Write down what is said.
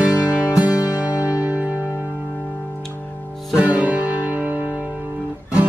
So.